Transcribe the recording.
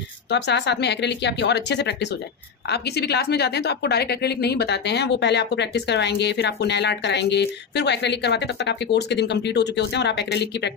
तो आप साथ साथ में एक्रेलिक की आपकी और अच्छे से प्रैक्टिस हो जाए। आप किसी भी क्लास में जाते हैं तो आपको डायरेक्ट एक्रेलिक नहीं बताते हैं, वो पहले आपको प्रैक्टिस करवाएंगे, फिर आपको नेल आर्ट कराएंगे, फिर वो एक्रेलिक करवाते हैं, तब तक आपके कोर्स के दिन कंप्लीट हो चुके होते हैं और आप एक्रेलिक की प्रैक्टिस।